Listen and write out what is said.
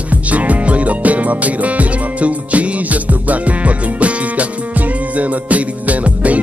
Shit with Dre, paid my paid a bitch. 2 G's just to rock the fucking but she's got two keys and a titties and a baby.